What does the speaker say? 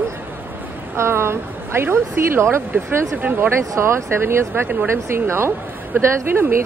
I don't see a lot of difference between what I saw 7 years back and what I'm seeing now, but there has been a major